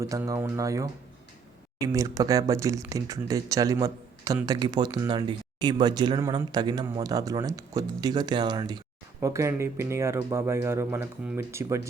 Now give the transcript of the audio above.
అద్భుతంగా ఉన్నాయో. ఈ మిరపకాయ బజ్జీలు తింటుంటే చలి మొత్తం తగ్గిపోతుందండి. ఈ బజ్జీలను మనం తగిన మోతాదులోనే కొద్దిగా తినాలండి. ఓకే అండి, పిన్ని గారు బాబాయ్ గారు, మనకు మిర్చి బజ్జీ.